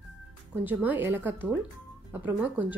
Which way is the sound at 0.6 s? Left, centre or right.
Centre.